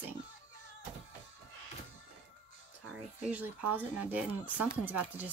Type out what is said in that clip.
Sorry, I usually pause it and I didn't. Something's about to just